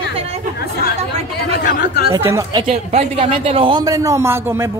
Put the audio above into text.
Es que prácticamente los hombres no van a comer.